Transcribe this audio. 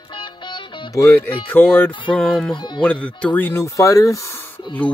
But a card from one of the three new fighters,